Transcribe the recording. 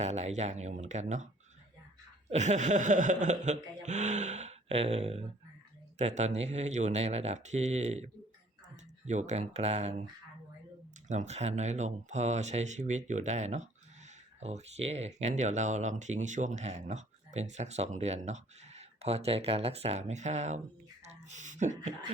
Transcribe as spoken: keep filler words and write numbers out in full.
หลายอย่างอยู่เหมือนกันเนาะ หลายอย่างค่ะ กายภาพ เออ นวดมาอะไร แต่ตอนนี้คืออยู่ในระดับที่ อยู่กลางๆ อยู่กลาง รำคาญน้อยลง ๆรำคาญน้อยลง พอใช้ชีวิตอยู่ได้เนาะโอเค งั้นเดี๋ยวเราลองทิ้งช่วงห่างเนาะเป็นสักสองเดือนเนาะพอใจการรักษาไหมครับ ดีค่ะดีค่ะ